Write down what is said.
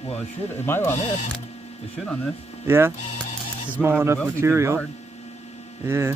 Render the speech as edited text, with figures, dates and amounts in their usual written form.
Well, it should. It might on this. It should on this. Yeah. Small enough material. Yeah.